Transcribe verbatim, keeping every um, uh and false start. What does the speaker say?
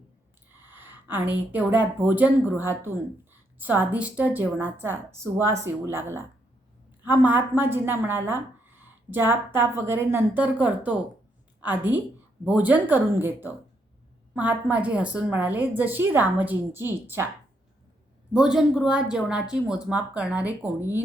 आणि तेवढ्यात भोजनगृहातून स्वादिष्ट जेवणाचा सुवास येऊ लागला. हा महात्माजींना म्हणाला, जाप ताप वगैरे नंतर करतो, आधी भोजन करून घेतो. महात्माजी हसून म्हणाले, जशी रामजींची इच्छा. भोजनगृहात जेवणाची मोजमाप करणारे कोणीही.